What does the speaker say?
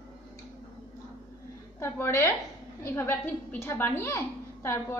তারপরে এইভাবে আপনি পিঠা বানিয়ে তারপর।